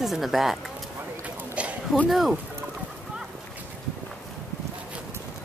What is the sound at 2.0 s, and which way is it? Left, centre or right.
Speech, centre.